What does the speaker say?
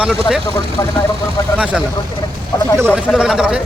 Unload করছে। মাশাআল্লাহ, শিক্ষিত গরু, অনেক সুন্দরভাবে নামতে পারছে।